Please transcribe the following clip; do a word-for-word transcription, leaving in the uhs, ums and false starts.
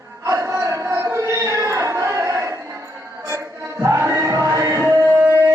झाली पाहिजे.